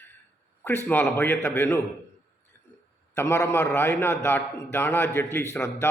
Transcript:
ખ્રિસ્તમાં ભાઈઓ તથા બહેનો, તમારામાં રાઈના દાણા જેટલી શ્રદ્ધા.